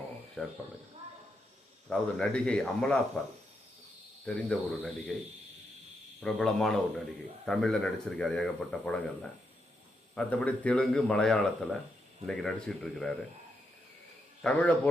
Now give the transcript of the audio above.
Share பண்ணுங்கள். அதாவது நடிகை அமலாபால் தெரிந்த ஒரு நடிகை, பிரபலமான ஒரு நடிகை. தமிழில் நடிச்சிருக்கார் ஏகப்பட்ட படங்களில். மற்றபடி தெலுங்கு, மலையாளத்தில் இன்றைக்கி நடிச்சிட்டு இருக்கிறாரு. தமிழை.